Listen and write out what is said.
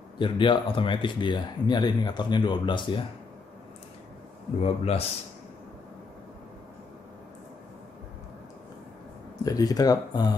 Jadi dia otomatis dia. Ini ada indikatornya 12 ya. 12. Jadi kita